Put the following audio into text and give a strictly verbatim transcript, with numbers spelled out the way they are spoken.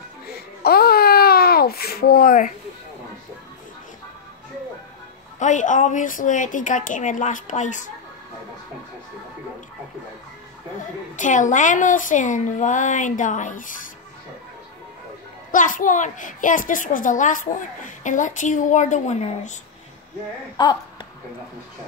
Oh, four. I obviously, I think I came in last place. Talamus and Vine Dice. Last one. Yes, this was the last one. And let's see who are the winners. Up.